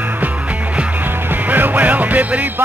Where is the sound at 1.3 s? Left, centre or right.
Right.